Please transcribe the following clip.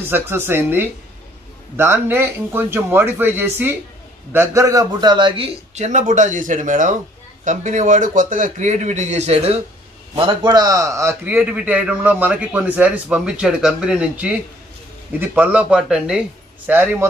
Success అయింది. దాన్నే ఇంకొంచెం మోడిఫై చేసి దగ్గరగా బుటా లాగి చిన్న బుటా చేశాడు మేడం. కంపెనీ వాడు కొత్తగా క్రియేటివిటీ చేశాడు. మనకు కూడా ఆ క్రియేటివిటీ ఐటెంలో మనకి కొన్ని శారీస్ పంపించాడు కంపెనీ నుంచి. ఇది పల్లో పార్ట్ అండి. శారీ మొత్తం.